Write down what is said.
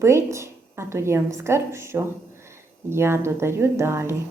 А тоді я вам скажу, що я додаю далі.